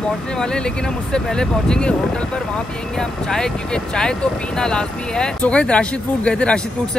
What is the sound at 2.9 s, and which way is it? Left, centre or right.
Speech, centre.